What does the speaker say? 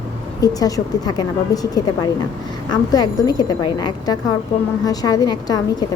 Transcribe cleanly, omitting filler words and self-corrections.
ইচ্ছা শক্তি থাকে না বা বেশি খেতে পারি না। আম তো একদমই খেতে পারি না, একটা খাওয়ার পর মনে হয় সারাদিন একটা আমই খেতে।